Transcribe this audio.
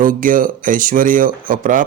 आरोग्य, ऐश्वर अप्राप्त.